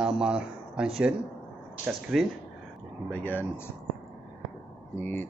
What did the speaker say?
Malfunction kat screen. Ni bahagian ni.